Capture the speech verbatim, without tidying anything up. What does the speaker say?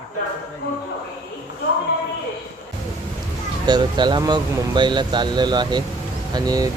तर चला मग, मुंबईला चाललेलो आहे आणि.